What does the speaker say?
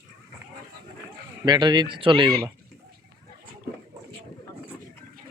ব্যাটারিতে চলে এগুলো।